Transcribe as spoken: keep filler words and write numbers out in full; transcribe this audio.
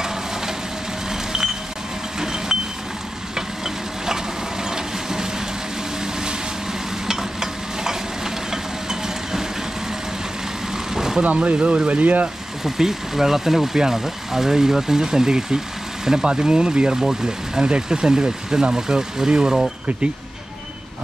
അപ്പോൾ നമ്മൾ ഇത് ഒരു വലിയ കുപ്പി, വെള്ളത്തിന്റെ കുപ്പിയാണത്. അത് ഇരുപത്തഞ്ച് സെൻറ്റ് കിട്ടി. പിന്നെ പതിമൂന്ന് ബിയർ ബോട്ടിൽ, അതിനകത്ത് എട്ട് സെൻറ്റ് വെച്ചിട്ട് നമുക്ക് ഒരു യൂറോ കിട്ടി.